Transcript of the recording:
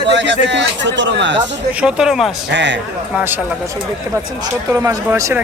17 মাস। 17 মাস। হ্যাঁ। মাশাআল্লাহ, দর্শক দেখতে পাচ্ছেন 17 মাস বয়সের।